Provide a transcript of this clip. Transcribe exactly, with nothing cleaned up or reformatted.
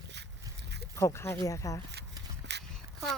ของใครอะคะ ของ